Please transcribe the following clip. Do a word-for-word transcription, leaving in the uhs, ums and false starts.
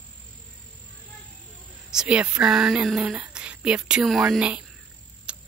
So we have Fern and Luna. We have two more to name.